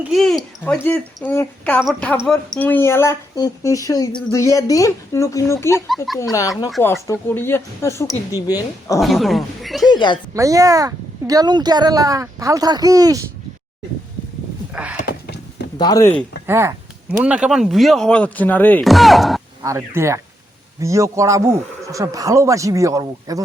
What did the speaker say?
কি ওই যে কাপড় ঠাপড় মুই এলা ধুইয়া দিম নুকি নুকি, তোমরা এখনো কষ্ট করিয়ে শুকিয়ে দিবেন। ঠিক আছে। মাইয়া গেলুম কেরালা, ভাল থাকিস। দারে। হ্যাঁ। মোর না কেমন বিয়ে হওয়া যাচ্ছে না রে। আর দেখ, বিয়ে করাবো, সবসময় ভালোবাসি বিয়ে করবো এত।